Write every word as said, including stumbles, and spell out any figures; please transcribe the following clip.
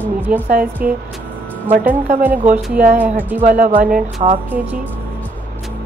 Medium size के। Mutton का मैंने गोश्त लिया है हड्डी वाला one and half के जी।